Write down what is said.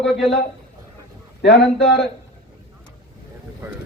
केलं. त्यानंतर.